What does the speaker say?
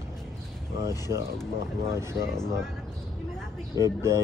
ما شاء الله ما شاء الله. يبدأ.